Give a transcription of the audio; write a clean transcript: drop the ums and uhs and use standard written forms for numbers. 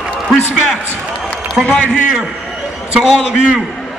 Respect from right here to all of you.